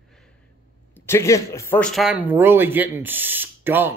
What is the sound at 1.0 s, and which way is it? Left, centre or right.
Speech, centre.